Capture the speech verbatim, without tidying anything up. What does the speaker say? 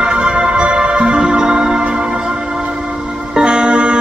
(no speech)